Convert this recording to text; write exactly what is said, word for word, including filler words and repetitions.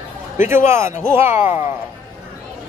Video one, huha!